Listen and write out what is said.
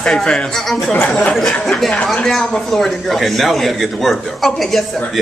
Hey, fans. I'm from Florida now. Now I'm a Florida girl. Okay, now we got to get to work, though. Okay, yes, sir.